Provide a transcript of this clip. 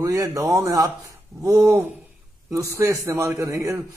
है। दवा में आप वो नुस्खे इस्तेमाल करेंगे।